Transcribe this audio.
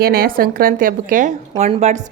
ಹಾಗೇನೆ ಸಂಕ್ರಾಂತಿ ಹಬ್ಬಕ್ಕೆ ಒಣಬಾಡ್ಸ್.